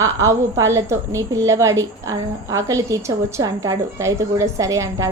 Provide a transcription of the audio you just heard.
ఆవు పాలతో నీ పిల్లవాడి ఆకలి తీర్చవచ్చు అంటాడు. రైతు కూడా సరే అంటాడు.